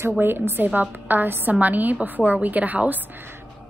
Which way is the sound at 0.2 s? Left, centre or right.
Right.